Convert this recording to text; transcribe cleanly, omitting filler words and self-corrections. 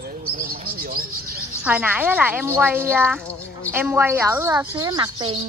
Hồi nãy là em quay ở phía mặt tiền.